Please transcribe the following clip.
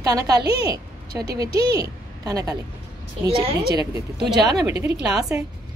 खाना खा ले छोटी बेटी, खाना खा ले। नीचे नीचे रख देते। तू जा ना बेटे, तेरी क्लास है।